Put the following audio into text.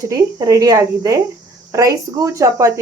Ready ಆಗಿದೆ. ರೈಸ್ಗೂ ಚಪಾತಿ.